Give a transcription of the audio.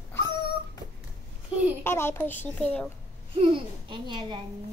Bye-bye, Pushy Poo. And he has a